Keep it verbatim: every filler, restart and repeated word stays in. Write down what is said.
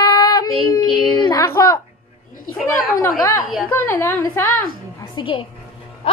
Thank you. Ako. Ikaw na Wala akong muna ga. idea. Ikaw na lang, Lisa. Ah, sige.